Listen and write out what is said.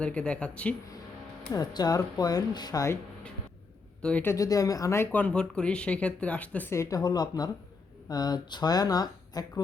আপনাদেরকে দেখাচ্ছি 4.60। তো এটা যদি আমি আনায় কনভার্ট করি, সেই ক্ষেত্রে আসতেছে এটা হলো আপনার 6 আনা 1।